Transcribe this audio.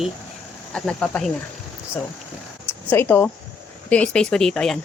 At nagpapahinga. So ito yung space ko dito. Ayan.